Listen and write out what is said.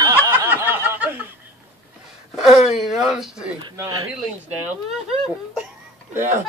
I mean, honestly. No, he leans down. Yeah.